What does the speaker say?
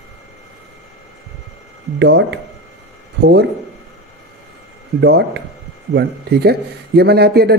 .4.1, ठीक है। ये मैंने आईपी एड्रेस।